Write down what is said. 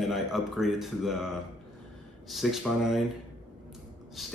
And I upgraded to the 6x9.